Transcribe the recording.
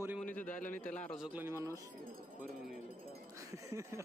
পরিমণি তো দেয়লনি তেলা আর জোকলনি মানুষ। পরিমণি।